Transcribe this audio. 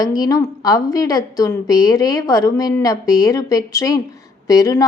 விளங்கினும் அவ்விடத்துன் பேரே வருமென்ன பேறு பெற்றேன். பெரு.